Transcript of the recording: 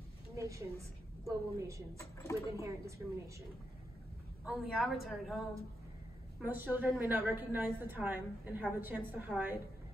Nations, global nations, with inherent discrimination. Only I returned home. Most children may not recognize the time and have a chance to hide.